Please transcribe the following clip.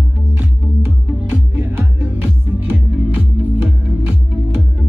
Wir alle müssen kämpfen.